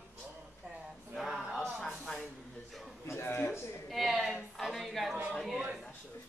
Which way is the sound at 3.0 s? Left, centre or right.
Left.